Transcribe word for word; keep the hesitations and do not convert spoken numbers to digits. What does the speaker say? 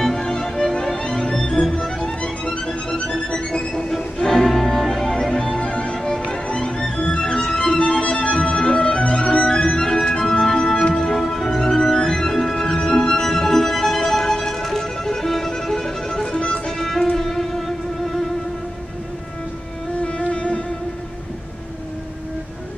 (no speech)